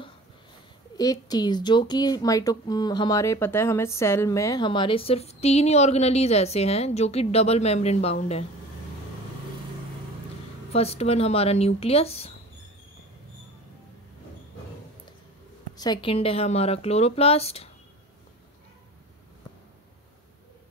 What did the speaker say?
एक चीज़ जो कि हमारे पता है हमें सेल में हमारे सिर्फ तीन ही ऑर्गेनेलीज ऐसे हैं जो कि double membrane bound हैं। फर्स्ट वन हमारा न्यूक्लियस, सेकंड है हमारा क्लोरोप्लास्ट,